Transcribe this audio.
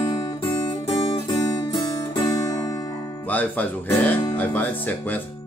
Vai, faz o ré, aí vai sequência.